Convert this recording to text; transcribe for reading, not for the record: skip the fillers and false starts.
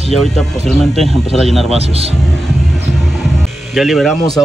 Y ahorita posteriormente empezar a llenar vasos. Ya liberamos a